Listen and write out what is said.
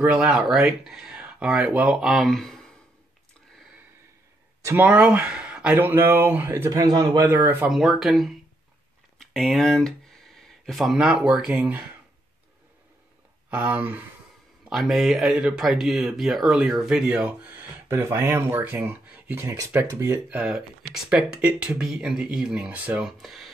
Grill out, right? All right, well, tomorrow, I don't know. It depends on the weather if I'm working, and if I'm not working, it'll probably be an earlier video, but if I am working, you can expect it to be in the evening. So